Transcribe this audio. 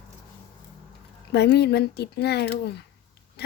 ใบมีดมันติดง่ายครับผม